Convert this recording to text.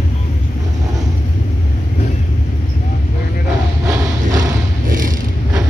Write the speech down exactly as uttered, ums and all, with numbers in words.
Now I'm clearing it out.